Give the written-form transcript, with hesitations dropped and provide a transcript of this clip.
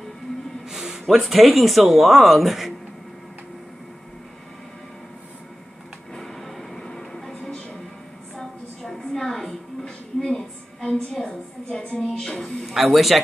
What's taking so long? Attention. Self-destruct 9 minutes until detonation. I wish I